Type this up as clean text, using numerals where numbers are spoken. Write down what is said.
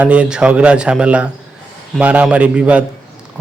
নিয়ে ঝগড়া, ঝামেলা, মারামারি, বিবাদ।